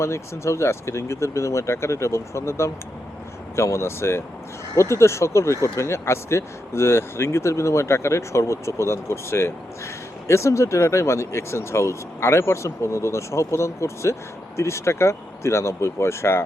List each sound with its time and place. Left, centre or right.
0.0 s speech: left